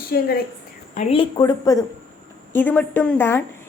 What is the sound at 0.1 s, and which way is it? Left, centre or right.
Speech, left.